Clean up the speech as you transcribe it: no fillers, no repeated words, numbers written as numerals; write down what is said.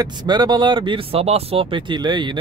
Evet, merhabalar, bir sabah sohbetiyle yine